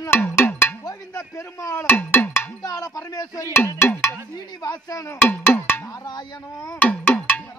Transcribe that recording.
Govind Perumal Angala Parameswari சீனிவாசனும் நாராயணம்.